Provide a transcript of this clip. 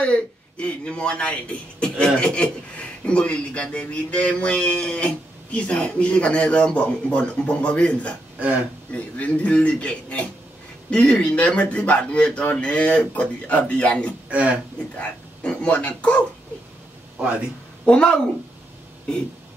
Ĩ, nĩmwona ĩndĩ. Ngũlilikana ĩvinda ĩmwe. Kisa, nĩsĩ kana ethĩwa mbongo vĩnza. Ndilikene. Ndi ĩvinda ĩmwe ti vandũ wetone kũthi Athiani. Mone kũu. Wathi. Ũmau. Ĩ.